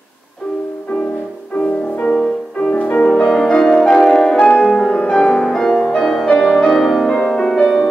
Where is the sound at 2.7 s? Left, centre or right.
Left.